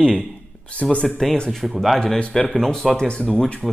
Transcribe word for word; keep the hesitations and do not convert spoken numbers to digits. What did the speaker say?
Se você tem essa dificuldade, né, eu espero que não só tenha sido útil, que